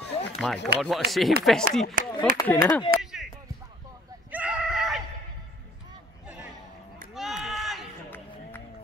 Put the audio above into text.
My God, what a save, Festy. Fucking hell.